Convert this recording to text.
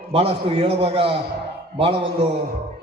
ಭಾಳಷ್ಟು ಹೇಳುವಾಗ ಭಾಳ ಒಂದು.